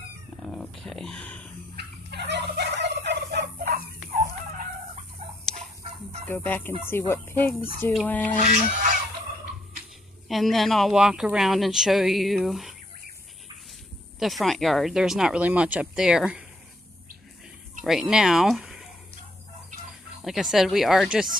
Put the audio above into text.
Okay. Let's go back and see what Pig's doing. And then I'll walk around and show you the front yard. There's not really much up there right now. Like I said, we are just